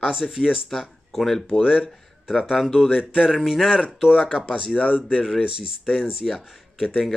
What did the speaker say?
hace fiesta con el poder, tratando de terminar toda capacidad de resistencia que tenga.